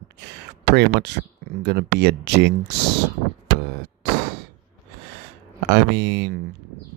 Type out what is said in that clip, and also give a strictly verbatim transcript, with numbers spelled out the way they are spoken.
Pretty much gonna be a jinx, but I mean,